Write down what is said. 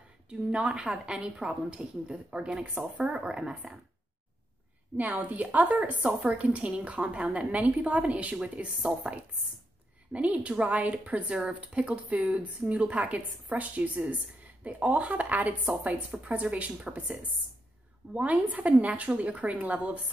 Do not have any problem taking the organic sulfur or MSM. Now, the other sulfur-containing compound that many people have an issue with is sulfites. Many dried, preserved, pickled foods, noodle packets, fresh juices, they all have added sulfites for preservation purposes. Wines have a naturally occurring level of